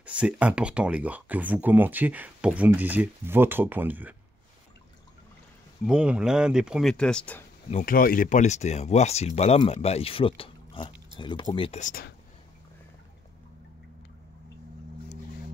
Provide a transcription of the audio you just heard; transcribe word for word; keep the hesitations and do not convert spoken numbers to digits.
C'est important les gars, que vous commentiez pour que vous me disiez votre point de vue. Bon, l'un des premiers tests. Donc là, il n'est pas lesté. Hein. Voir si le balam, bah, il flotte. Hein. C'est le premier test.